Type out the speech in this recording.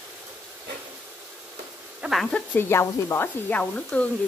Các bạn thích xì dầu thì bỏ xì dầu, nước tương gì.